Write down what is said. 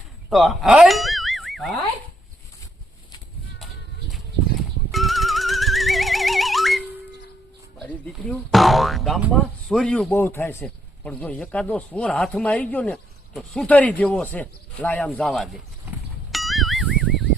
તો હાલ. હાય. મારી દીકરીઓ, ગામમાં ચોરીઓ બહુ થાય છે, પણ જો એકાદો ચોર હાથમાં આવી ગયો ને તો સુધારી દેવો છે. લાય આમ જવા દે.